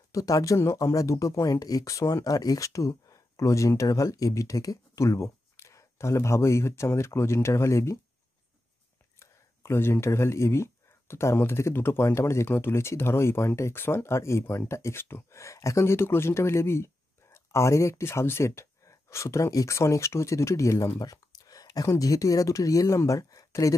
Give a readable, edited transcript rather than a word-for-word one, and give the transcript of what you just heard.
তো তার জন্য আমরা দুটো point x one আর x two close interval AB থেকে তুলব। তাহলে ভাবো, এই হচ্ছে আমাদের close interval AB, close interval AB. তো তার মধ্যে থেকে দুটো পয়েন্ট আমরা যে কোনো তুলেছি। ধরো এই পয়েন্টটা এক্স ওয়ান আর এই পয়েন্টটা এক্স টু। এখন যেহেতু close interval AB আর এর একটি সাবসেট, সুতরাং x one, x two হচ্ছে দুটি রিয়েল নাম্বার। এখন যেহেতু এরা দুটি রিয়েল নাম্বার, তাহলে এদের